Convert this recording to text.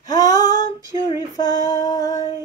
And purify.